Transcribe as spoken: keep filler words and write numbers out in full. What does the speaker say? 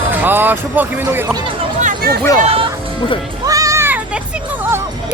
아, 슈퍼 김인옥의 감... 어, 뭐야? 뭐야? 와, 내 친구.